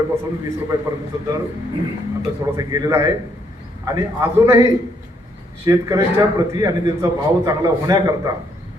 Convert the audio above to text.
पासून 20 रुपयापर्यंतचा दर आता थोडासा गेलेला आहे आणि अजूनही शेतकऱ्यांच्या प्रती आणि त्यांचा भाव चांगला होण्याकरता.